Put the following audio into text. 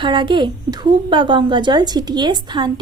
আগে ধূপ বা গঙ্গা জল ছিটিয়ে স্থানটি।